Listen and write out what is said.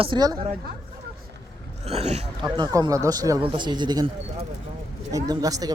10 Real আপনার কমলা 10 Real বলতেছে। এই যে দেখেন একদম গাছ থেকে।